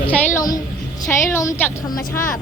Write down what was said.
ใช้ลมจากธรรมชาติ